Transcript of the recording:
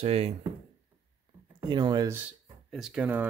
Say, you know, is gonna